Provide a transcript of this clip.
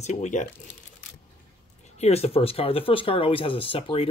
See what we get. Here's the first card. The first card always has a separator.